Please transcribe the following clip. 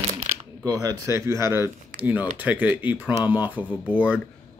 Go ahead, say if you had to, you know, take an EEPROM off of a board.